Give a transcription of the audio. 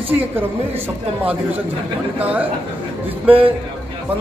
इसी के क्रम में सप्तम महाधिवेशन झारखंड का है, जिसमें।